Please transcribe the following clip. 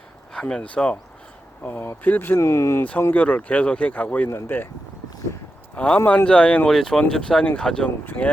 하면서 필리핀 선교를 계속해 가고 있는데, 암 환자인 우리 존 집사님 가정 중에